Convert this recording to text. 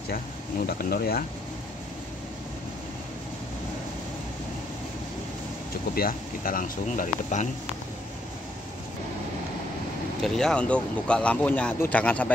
Ya, ini udah kendor ya. Cukup ya, kita langsung dari depan. Jadi ya, untuk buka lampunya itu jangan sampai.